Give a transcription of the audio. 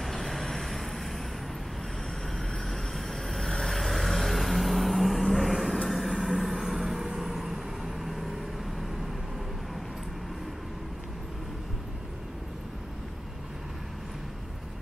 (no speech)